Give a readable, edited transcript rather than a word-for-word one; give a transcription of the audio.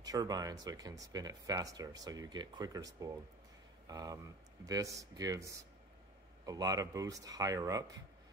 turbine so it can spin it faster, so you get quicker spool. This gives a lot of boost higher up.